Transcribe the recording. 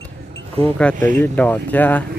Cú cái tới ít đỏ thia.